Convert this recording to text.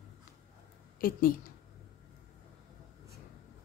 2.